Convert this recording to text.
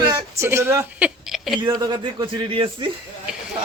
কিলিদা দোকান থেকে কচুরি নিয়ে এসেছি।